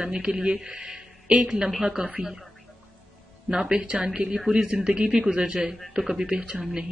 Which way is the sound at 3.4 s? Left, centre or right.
Right.